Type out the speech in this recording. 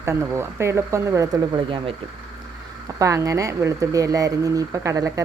പെട്ടെന്ന് പോകും. അപ്പോൾ എളുപ്പം വെളുത്തുള്ളി പൊളിക്കാൻ പറ്റും. അപ്പോൾ അങ്ങനെ വെളുത്തുള്ളി എല്ലാം അരിഞ്ഞ് ഇനിയിപ്പോൾ കടലക്കറി.